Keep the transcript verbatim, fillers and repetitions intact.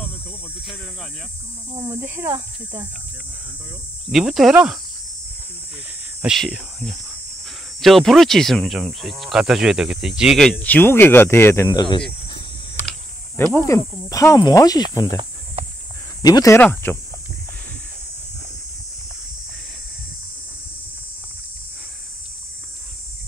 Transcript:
저거 먼저 쳐야 되는 거 아니야? 어, 먼저 해라, 일단. 니부터 해라. 아씨. 저 브로치 있으면 좀 갖다 줘야 되겠다. 이게 지우개가 돼야 된다. 그래서. 내 보기엔 파 뭐하지 싶은데. 니부터 해라, 좀.